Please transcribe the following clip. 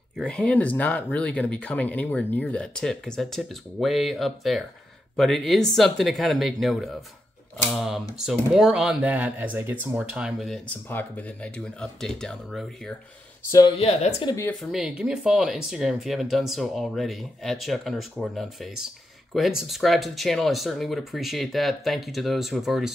Your hand is not really going to be coming anywhere near that tip because that tip is way up there. But it is something to kind of make note of. So more on that as I get some more time with it and some pocket with it, and I do an update down the road here. So yeah, that's going to be it for me. Give me a follow on Instagram if you haven't done so already, @chuck_nunface. Go ahead and subscribe to the channel. I certainly would appreciate that. Thank you to those who have already